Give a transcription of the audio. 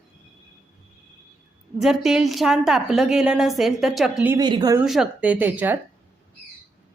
जर तेल छान तापलं गेलं नसेल तर चकली विरघळू शकते त्याच्यात.